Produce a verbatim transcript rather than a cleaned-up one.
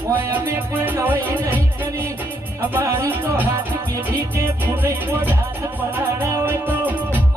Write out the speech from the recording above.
ઓય અમે કોઈ નવાઈ નહીં કરી, અમારી તો હાથ પેઢી કે પુનઈ હાથ પલાળ્યા હોય તો.